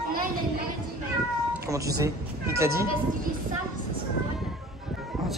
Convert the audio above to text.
Là, il a une maladie, Maël. Comment tu sais? Il te l'a dit? Parce qu'il est sale, ça se voit là.